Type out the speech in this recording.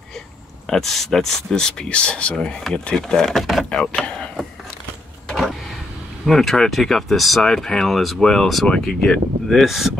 That's this piece, so you gotta take that out. I'm gonna try to take off this side panel as well so I could get this